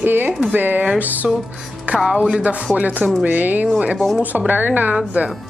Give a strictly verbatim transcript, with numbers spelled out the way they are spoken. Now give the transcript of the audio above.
E verso, caule da folha também, é bom não sobrar nada.